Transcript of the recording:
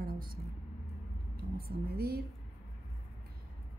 Para usar. Vamos a medir.